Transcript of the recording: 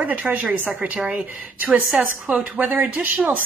The Treasury Secretary to assess, quote, whether additional